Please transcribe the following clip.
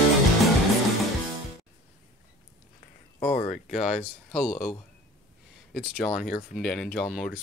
Alright guys, hello. It's John here from Dan and John.